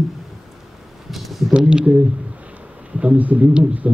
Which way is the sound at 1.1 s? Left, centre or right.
Centre.